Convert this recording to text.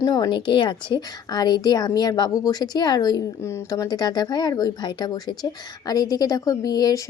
অনেকেই আছে। আর এদিকে আমি আর বাবু বসেছি, আর ওই তোমাদের দাদা ভাই আর ওই ভাইটা বসেছে। আর এদিকে দেখো বিয়ের।